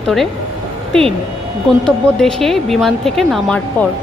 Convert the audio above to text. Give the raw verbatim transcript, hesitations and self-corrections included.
তিন, গন্তব্য দেশে বিমান থেকে নামার পর।